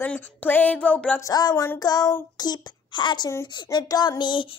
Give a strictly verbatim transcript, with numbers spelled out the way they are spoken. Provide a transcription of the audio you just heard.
And play Roblox. I wanna go keep hatching and adopt me.